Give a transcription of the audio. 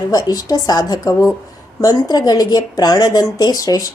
ಇಷ್ಟ ಸಾಧಕವು, ಮಂತ್ರಗಳಿಗೆ ಪ್ರಾಣದಂತೆ ಶ್ರೇಷ್ಠ.